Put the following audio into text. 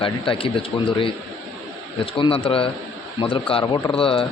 ಗಾಡಿ ಟಾಕಿ ಬಿಚ್ಕೊಂಡು ರೀ. ಬಿಚ್ಕೊಂಡ ನಂತರ ಮೊದಲು ಕಾರ್ಬೋಟ್ರದ.